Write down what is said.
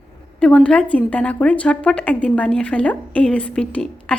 তো বন্ধুরা, চিন্তা না করে ঝটপট একদিন বানিয়ে ফেলো এই রেসিপিটি। আর